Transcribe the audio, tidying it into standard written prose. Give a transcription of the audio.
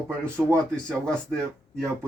Пересуватися, власне, я.